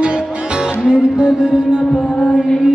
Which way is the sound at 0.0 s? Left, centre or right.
Right.